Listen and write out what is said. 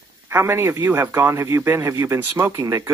How many of you have gone? Have you been smoking that good?